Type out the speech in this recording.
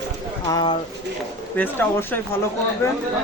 আর পেজটা অবশ্যই ফলো করবেন।